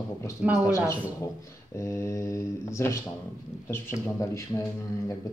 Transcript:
Po prostu Mało lasu. Ruchu. Zresztą też przeglądaliśmy jakby.